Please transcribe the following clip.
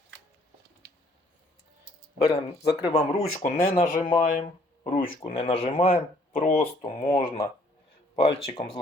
Беремо, закриваємо ручку, не нажимаємо. Ручку не нажимаємо, просто можна пальчиком.